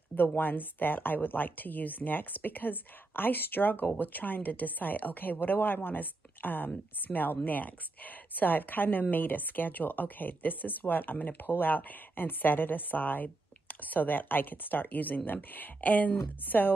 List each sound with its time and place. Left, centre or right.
0.1 s speech: left